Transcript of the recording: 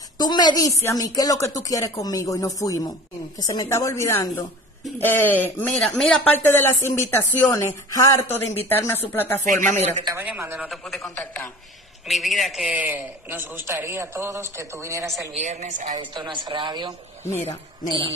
Tú me dices a mí qué es lo que tú quieres conmigo y nos fuimos. Que se me estaba olvidando. Mira, mira parte de las invitaciones, harto de invitarme a su plataforma, mira. Te estaba llamando, no te pude contactar. Mi vida, que nos gustaría a todos que tú vinieras el viernes a Esto No es Radio. Mira, mira.